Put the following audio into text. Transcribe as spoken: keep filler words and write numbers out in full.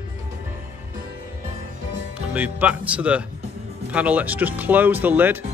And move back to the panel. Let's just close the lid.